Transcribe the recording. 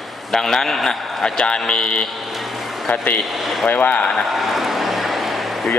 ดังนั้นนะอาจารย์มี คติไว้ว่านะ อยู่